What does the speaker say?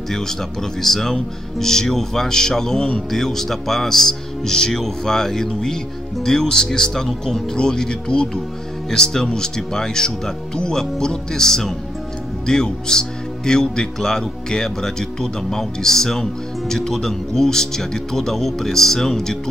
Deus da provisão, Jeová Shalom, Deus da paz, Jeová Enui, Deus que está no controle de tudo. Estamos debaixo da tua proteção. Deus, eu declaro quebra de toda maldição, de toda angústia, de toda opressão, de toda